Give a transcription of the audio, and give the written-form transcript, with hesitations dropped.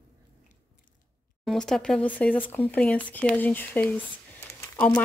Vou mostrar pra vocês as comprinhas que a gente fez ao